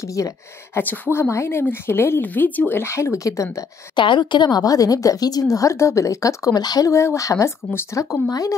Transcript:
كبيرة هتشوفوها معانا من خلال الفيديو الحلو جدا ده. تعالوا كده مع بعض نبدأ فيديو النهاردة بلايكاتكم الحلوة وحماسكم واشتراككم معانا.